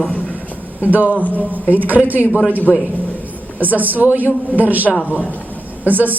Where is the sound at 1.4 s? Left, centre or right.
Right.